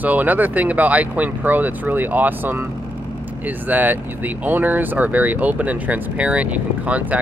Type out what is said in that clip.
So another thing about iCoinPro that's really awesome is that the owners are very open and transparent. You can contact